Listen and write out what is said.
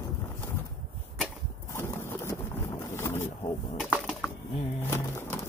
I don't think I'm gonna need a whole bunch. There.